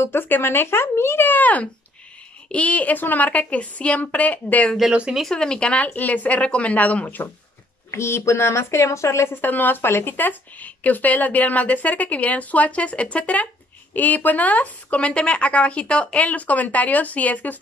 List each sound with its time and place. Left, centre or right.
0.0 s speech: left
5.3 s speech: centre
5.9 s speech: left
7.9 s speech: left
9.3 s speech: left